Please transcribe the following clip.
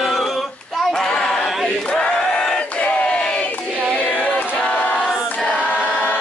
Happy birthday, dear Augusta.